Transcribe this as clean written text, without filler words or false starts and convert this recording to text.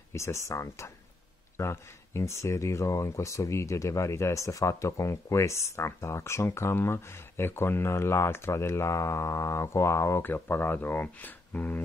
I 60. Inserirò in questo video dei vari test fatto con questa Action Cam e con l'altra della Coao che ho pagato.